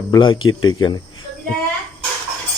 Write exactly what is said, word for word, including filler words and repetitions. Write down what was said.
ഡബിളാക്കി ഇട്ടേക്കാണ്.